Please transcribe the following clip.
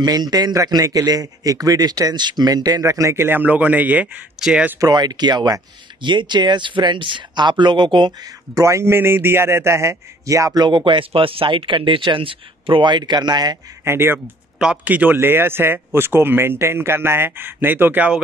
Maintain रखने के लिए, इक्विडिस्टेंस मेंटेन रखने के लिए हम लोगों ने ये चेयर्स प्रोवाइड किया हुआ है। ये चेयर्स फ्रेंड्स आप लोगों को ड्राइंग में नहीं दिया रहता है, ये आप लोगों को as per site conditions provide करना है। एंड ये टॉप की जो लेयर्स है उसको मेंटेन करना है, नहीं तो क्या होगा।